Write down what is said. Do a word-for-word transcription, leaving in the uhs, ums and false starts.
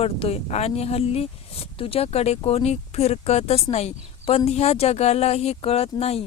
पडतोय आणि हल्ली तुझ्याकडे कोणी फिरकतच नाही. पण ह्या जगाला हे कळत नाही.